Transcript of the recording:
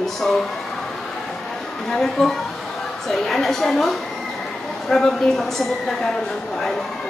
So, ihanga ko. So, ingana siya, no? Probably makasabot na karon ang kuan.